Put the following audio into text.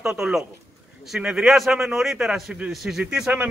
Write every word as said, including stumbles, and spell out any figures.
Αυτό το λόγο. Συνεδριάσαμε νωρίτερα, συζητήσαμε.